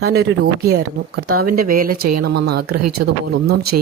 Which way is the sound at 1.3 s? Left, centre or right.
Right.